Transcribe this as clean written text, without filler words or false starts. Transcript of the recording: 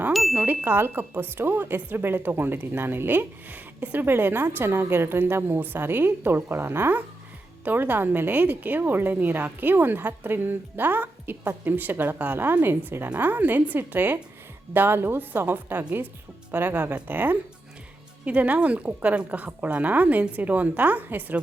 ನೋಡಿ, ಕಾಲು ಕಪ್ಪಷ್ಟು ಹೆಸ್ರುಬೇಳೆ ತೊಗೊಂಡಿದ್ದೀನಿ ನಾನಿಲ್ಲಿ. ಹೆಸ್ರುಬೇಳೆನ ಚೆನ್ನಾಗಿ 2ರಿಂದ 3 ಸಾರಿ ತೊಳ್ಕೊಳ್ಳೋಣ. ತೊಳೆದಾದಮೇಲೆ ಇದಕ್ಕೆ ಒಳ್ಳೆ ನೀರು ಹಾಕಿ ಒಂದು 10ರಿಂದ 20 ನಿಮಿಷಗಳ ಕಾಲ ನೆನೆಸಿಡೋಣ. ನೆನೆಸಿಟ್ರೆ ದಾಲು ಸಾಫ್ಟಾಗಿ ಸೂಪರಾಗಿ ಆಗತ್ತೆ. ಇದನ್ನು ಒಂದು ಕುಕ್ಕರಲ್ಲಿ ಹಾಕ್ಕೊಳ್ಳೋಣ ನೆನೆಸಿರುವಂಥ ಹೆಸರು.